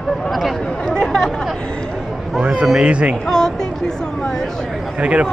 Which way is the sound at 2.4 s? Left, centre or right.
Right.